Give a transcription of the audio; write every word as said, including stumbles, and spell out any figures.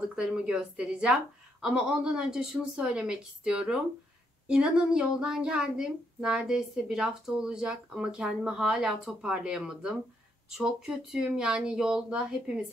Aldıklarımı göstereceğim. Ama ondan önce şunu söylemek istiyorum. İnanın yoldan geldim. Neredeyse bir hafta olacak ama kendimi hala toparlayamadım. Çok kötüyüm. Yani yolda hepimiz